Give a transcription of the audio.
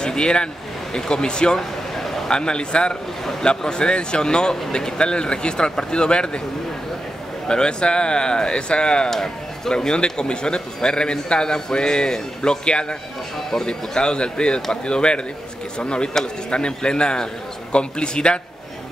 Decidieran en comisión analizar la procedencia o no de quitarle el registro al Partido Verde. Pero esa reunión de comisiones pues fue reventada, fue bloqueada por diputados del PRI y del Partido Verde, pues, que son ahorita los que están en plena complicidad.